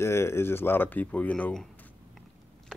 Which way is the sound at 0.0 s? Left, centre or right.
Left.